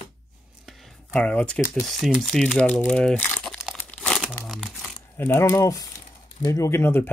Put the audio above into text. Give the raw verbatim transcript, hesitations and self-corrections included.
All right, let's get this Steam Siege out of the way. Um, and I don't know if maybe we'll get another